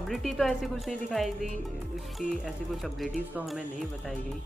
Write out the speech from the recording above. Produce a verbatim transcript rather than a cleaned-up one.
Ability तो ऐसी कुछ नहीं दिखाई दी इसकी, ऐसी कुछ एबिलिटीज़ तो हमें नहीं बताई गई।